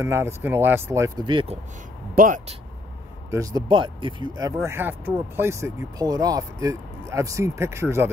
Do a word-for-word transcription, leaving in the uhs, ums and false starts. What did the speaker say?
Not it's gonna last the life of the vehicle. But there's the but. If you ever have to replace it, you pull it off. It, I've seen pictures of it.